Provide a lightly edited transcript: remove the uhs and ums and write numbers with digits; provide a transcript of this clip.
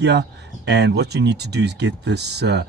Here, and what you need to do is get this